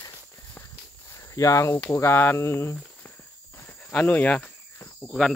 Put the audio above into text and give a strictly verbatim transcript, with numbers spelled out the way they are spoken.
Yang ukuran anu ya, ukuran.